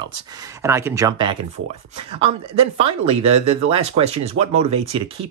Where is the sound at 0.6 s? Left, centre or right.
Centre.